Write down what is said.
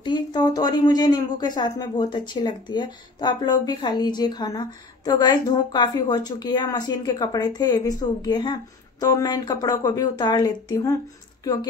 तो तोरी मुझे नींबू के साथ में बहुत अच्छी लगती है, तो आप लोग भी खा लीजिए खाना। तो गाइस धूप काफ़ी हो चुकी है, मशीन के कपड़े थे ये भी सूख गए हैं, तो मैं इन कपड़ों को भी उतार लेती हूँ क्योंकि।